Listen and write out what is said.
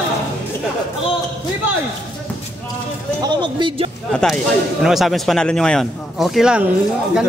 Ako, Kuya Boy! Ako mag-video. Atay, ano masabi sa panalo nyo ngayon? Okay lang.